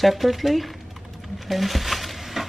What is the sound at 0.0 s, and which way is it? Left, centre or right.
Speech, centre.